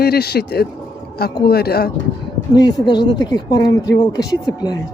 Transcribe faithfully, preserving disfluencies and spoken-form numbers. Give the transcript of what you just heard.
Вирішить е, акула ряд. Ну, якщо навіть до таких параметрів алкаші цепляють.